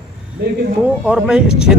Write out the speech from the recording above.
तो और मैं इस क्षेत्र।